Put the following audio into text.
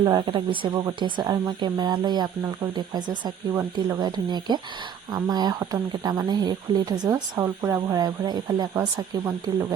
ল'ৰাকেইটাক বিচাৰিব পঠিয়াইছোঁ আৰু মই কেমেৰা লৈ আপোনালোকক দেখুৱাইছোঁ। চাকি বন্তি লগাই ধুনীয়াকৈ আমাৰ সতনকেইটা মানে হেৰি খুলি থৈছোঁ, চাউল পূৰা ভৰাই ভৰাই। এইফালে আকৌ চাকি বন্তি লগাই।